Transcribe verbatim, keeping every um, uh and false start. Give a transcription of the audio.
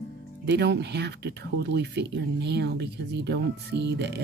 They don't have to totally fit your nail because you don't see the